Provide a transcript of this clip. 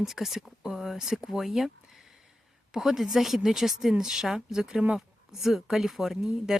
Секвойя походить з західної частини США, зокрема з Каліфорнії, де.